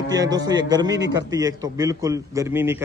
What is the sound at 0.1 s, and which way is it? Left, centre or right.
A man's voice, centre.